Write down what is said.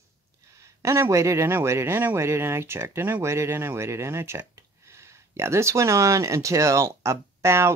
And I waited and I waited and I waited and I checked and I waited and I waited and I checked. Yeah, this went on until about